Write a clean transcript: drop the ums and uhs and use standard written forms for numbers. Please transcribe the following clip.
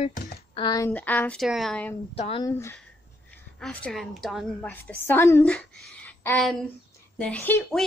And after I'm done with the sun, the heat wave.